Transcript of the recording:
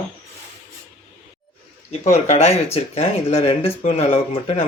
இப்போ ஒரு கடாய் வச்சுருக்கேன். இதில் 2 ஸ்பூன் அளவுக்கு மட்டும் நான்